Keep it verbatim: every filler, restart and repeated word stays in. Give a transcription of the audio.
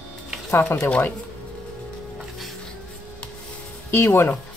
Está bastante guay. Y bueno,